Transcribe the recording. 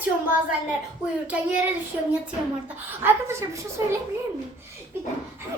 Yatıyorum bazenler uyurken yere düşüyorum, yatıyorum orada. Arkadaşlar, bir şey söyleyebilir miyim? Bir de her